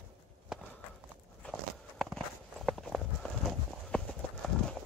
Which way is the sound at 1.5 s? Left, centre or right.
Centre.